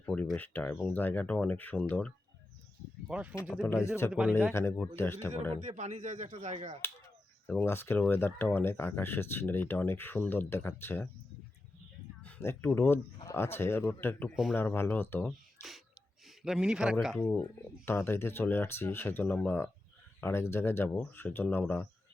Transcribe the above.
পরিবেশটা এবং জায়গাটাও অনেক সুন্দর। আপনারা ইচ্ছা করলে এখানে ঘুরতে আসতে পারেন। পানি যায় যে একটা জায়গা। এবং আজকের ওয়েদারটাও অনেক, আকাশের সিনারিটা অনেক সুন্দর দেখাচ্ছে। একটু রোদ আছে, রোদটা একটু কমলে আর ভালো হতো। আমরা মিনি ফারাক্কা। একটু তাড়াতাড়িতে চলে আসছি, সেজন্য আমরা আরেক জায়গায় যাব, সেজন্য আমরা।